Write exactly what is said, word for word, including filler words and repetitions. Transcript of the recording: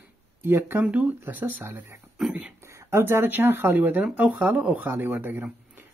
یەکەم دوو لەسەر سالب یەک. ئەو جارە چیان خاڵی وەردەگرم؟ ئەو خاڵە و ئەو خاڵی وەردەگرم.